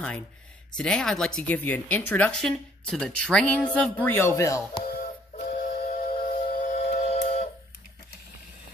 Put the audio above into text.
Today I'd like to give you an introduction to the trains of Brioville.